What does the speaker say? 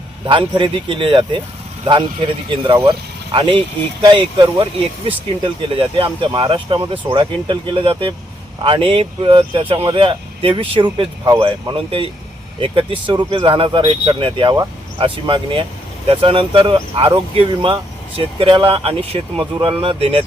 धान खरेदी केली जाते धान खरेदी केंद्रावर आणि एका एकरवर 21 क्विंटल केले जाते. आमच्या महाराष्ट्रामध्ये 16 क्विंटल केले जाते आणि त्याच्यामध्ये 2300 रुपयेच भाव आहे, म्हणून ते 3100 रुपये धानाचा रेट करण्यात यावा अशी मागणी आहे. त्याच्यानंतर आरोग्य विमा शेतकऱ्याला आणि शेतमजुरांना देण्यात.